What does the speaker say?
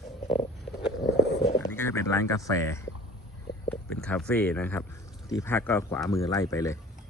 อันนี้ก็จะเป็นร้านกาแฟ เป็นคาเฟ่นะครับ ที่พักก็ขวามือไล่ไปเลย